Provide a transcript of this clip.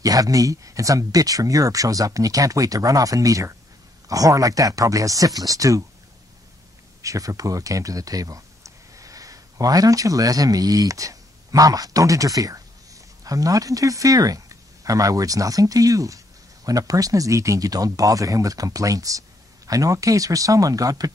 You have me, and some bitch from Europe shows up, and you can't wait to run off and meet her. A whore like that probably has syphilis, too. Shifra Puah came to the table. Why don't you let him eat? Mama, don't interfere. I'm not interfering. Are my words nothing to you? When a person is eating, you don't bother him with complaints. I know a case where someone got